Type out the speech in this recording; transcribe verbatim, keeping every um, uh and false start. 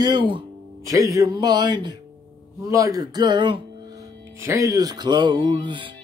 You change your mind like a girl changes clothes.